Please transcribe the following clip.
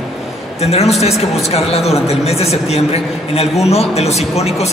Tendrán ustedes que buscarla durante el mes de septiembre en alguno de los icónicos